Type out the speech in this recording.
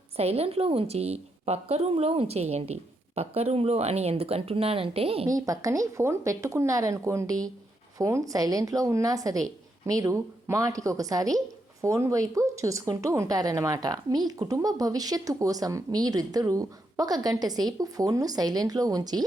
సైలెంట్లో ఉంచి పక్క రూమ్లో ఉంచేయండి. పక్క రూమ్లో అని ఎందుకంటున్నానంటే, మీ పక్కనే ఫోన్ పెట్టుకున్నారనుకోండి, ఫోన్ సైలెంట్లో ఉన్నా సరే మీరు మాటికి ఒకసారి ఫోన్ వైపు చూసుకుంటూ ఉంటారన్నమాట. మీ కుటుంబ భవిష్యత్తు కోసం మీరిద్దరూ ఒక గంట సేపు ఫోన్ను సైలెంట్లో ఉంచి.